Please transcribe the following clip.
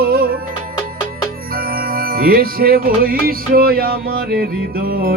এসে বৈশ আমার হৃদয়।